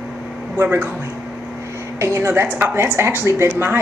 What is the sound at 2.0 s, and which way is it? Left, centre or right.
A woman's voice, right.